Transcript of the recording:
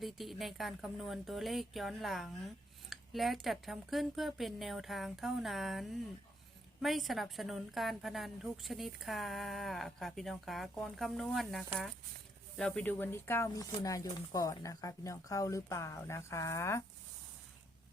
ถิติในการคำนวณตัวเลขย้อนหลัง และจัดทำขึ้นเพื่อเป็นแนวทางเท่านั้น ไม่สนับสนุนการพนันทุกชนิดค่ะ ค่ะพี่น้องคะก่อนคำนวณนะคะ เราไปดูวันที่ 9 มิถุนายนก่อนนะคะ พี่น้องเข้าหรือเปล่านะคะ